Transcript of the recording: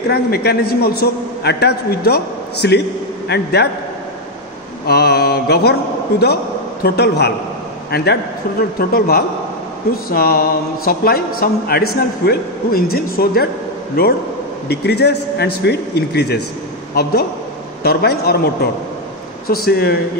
Crank mechanism also attached with the slip, and that govern to the throttle valve, and that throttle valve to supply some additional fuel to engine so that load decreases and speed increases of the turbine or motor. So